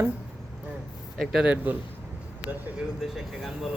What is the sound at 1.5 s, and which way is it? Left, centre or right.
Speech, right.